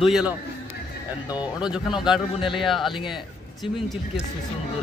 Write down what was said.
Yelo. Endo ondo jokano gadi re bu neleya alinge chimin chilke susundure.